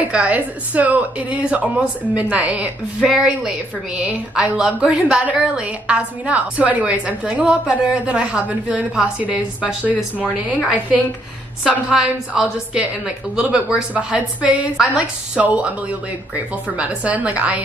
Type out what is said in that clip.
Hey guys, so it is almost midnight, very late for me. I love going to bed early, as we know. So anyways, I'm feeling a lot better than I have been feeling the past few days, especially this morning. I think sometimes I'll just get in like a little bit worse of a headspace. I'm like so unbelievably grateful for medicine. Like I